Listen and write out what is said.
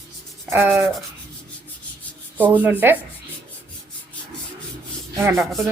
പോകുന്നുണ്ട്. കണ്ടോ? അപ്പോൾ.